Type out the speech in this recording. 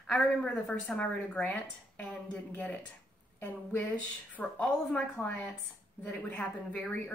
I remember the first time I wrote a grant and didn't get it, and wish for all of my clients that it would happen very